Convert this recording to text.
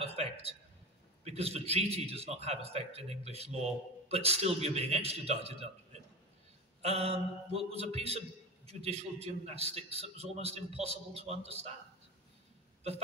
Effect because the treaty does not have effect in English law, but still you're being extradited under it, was a piece of judicial gymnastics that was almost impossible to understand. The